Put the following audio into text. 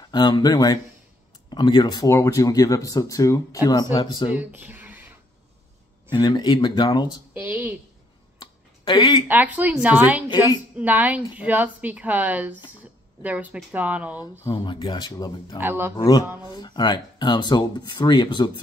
But anyway, I'm gonna give it a 4. What you gonna give episode 2? Key lime pie episode. 2. And then 8 McDonald's. 8. 8? Actually, 9. Just 9 just because there was McDonald's. Oh my gosh, you love McDonald's. I love McDonald's. All right. So 3, episode